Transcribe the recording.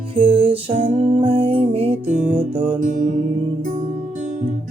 คือฉันไม่มีตัวตน